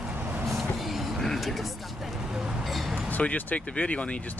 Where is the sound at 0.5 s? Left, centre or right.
Centre.